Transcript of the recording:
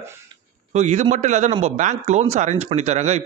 So இது மட்டும் இல்லாத நம்ம bank loans arrange பண்ணி தராங்க.